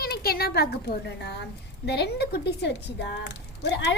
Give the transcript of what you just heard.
எனக்கு என்ன பார்க்க போறோம்னா, இந்த ரெண்டு குட்டிஸை வச்சு தான் ஒரு.